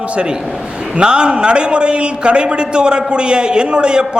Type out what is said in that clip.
சரி, நான் நடைமுறையில் கடைபிடித்து வரக்கூடிய என்னுடைய